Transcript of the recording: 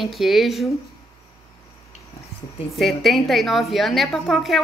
Queijo. 79 anos, não é pra qualquer